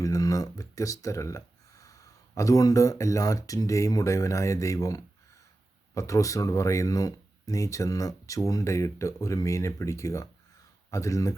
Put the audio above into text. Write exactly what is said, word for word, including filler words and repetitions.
നിന്ന് വ്യത്യസ്തരല്ല. അതുകൊണ്ട് എല്ലാറ്റിന്റെയും ഉടയവനായ ദൈവം പത്രോസിനോട് പറയുന്നു, നീ ചെന്ന് ചൂണ്ടയിട്ട് ഒരു മീനെ പിടിക്കുക, അതിൽ നിന്ന്.